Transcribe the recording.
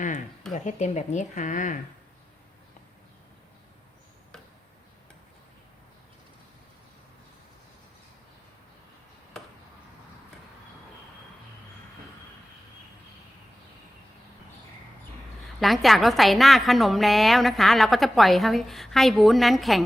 หยอดให้เต็มแบบนี้ค่ะ หลังจากเราใส่หน้าขนมแล้วนะคะ เราก็จะปล่อยให้วุ้นนั้นแข็ง